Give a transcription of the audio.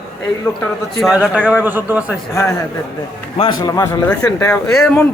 এই লোকটারা তো চিনেন। 6,000 টাকা পাইবো 14 বার চাইছে। হ্যাঁ হ্যাঁ, দেখ দেখ, মাশাল্লাহ মাশাল্লাহ, দেখছেন টাকা এমন।